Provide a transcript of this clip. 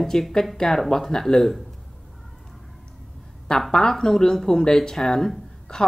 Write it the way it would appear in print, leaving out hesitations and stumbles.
ជាកិច្ចការរបស់ថ្នាក់លើ។ តាប៉ាល់ក្នុងរឿងភូមិដេឆានខ